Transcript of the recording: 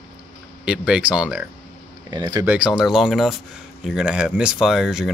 It bakes on there. And if it bakes on there long enough, you're going to have misfires, you're going